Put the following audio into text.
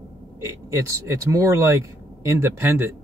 It's more like independent.